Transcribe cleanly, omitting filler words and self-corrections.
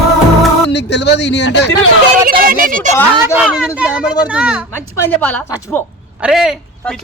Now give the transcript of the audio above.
నీకు తెలియదు నీ అంటే నీకన్నా ముందు నుంచి కెమెరా పడుతుంది. మంచి పని చెప్పాలా? చచ్చిపో. అరే.